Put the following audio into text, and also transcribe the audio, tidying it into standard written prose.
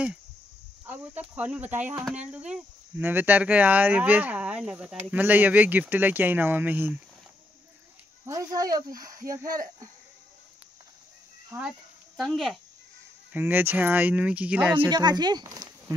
अब वो तो फोन में बताई हमने तुके। न बता का यार ये बेर। हाँ, न बता। मतलब ये गिफ्ट लेके आई ना में ही। भाई साहब, ये फिर हाथ तंग है। तंग है छे। हाँ, इनमें की लार छे तो।